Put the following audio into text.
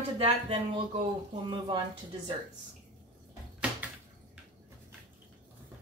To that, then we'll move on to desserts.